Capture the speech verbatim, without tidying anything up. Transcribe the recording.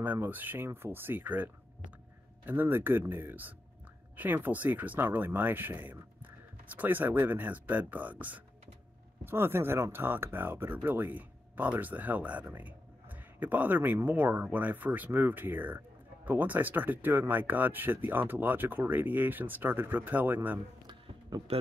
My most shameful secret. And then the good news. Shameful secret's not really my shame. This place I live in has bed bugs. It's one of the things I don't talk about, but it really bothers the hell out of me. It bothered me more when I first moved here, but once I started doing my god shit, the ontological radiation started repelling them. No bed.